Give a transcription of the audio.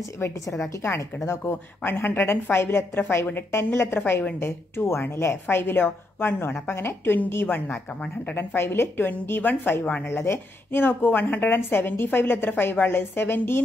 വെട്ടിച്ചെറുതാക്കി കാണിക്കുന്നുണ്ട്. നോക്കൂ, 105-ൽ എത്ര 5 ഉണ്ട്? 10-ൽ എത്ര 5 ഉണ്ട്? 2 ആണ് അല്ലേ? 5-ലോ 1 ആണ്. അപ്പം അങ്ങനെ 21 ആക്കാം. 105-ൽ 21 5 ആണുള്ളത്. ഇനി നോക്കൂ, 175-ൽ എത്ര 5 ആണുള്ളത്? 17.